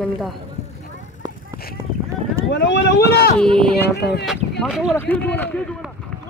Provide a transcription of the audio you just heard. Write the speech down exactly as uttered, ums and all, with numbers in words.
का ये यहाँ पर।